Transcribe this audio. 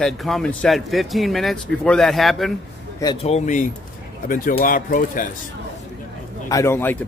Had come and said 15 minutes before that happened, had told me, I've been to a lot of protests. I don't like the